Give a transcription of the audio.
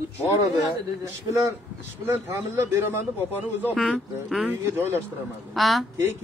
Bor edi. Ish bilan ta'minlab beraman deb opani o'zi olib ketdi. Uyiga joylashtiraman deb. Ha. Keyin.